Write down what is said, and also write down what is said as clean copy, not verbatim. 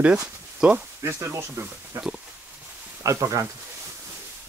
Dit, toch? Dit is de losse bunker. Ja. Uitpakruimte.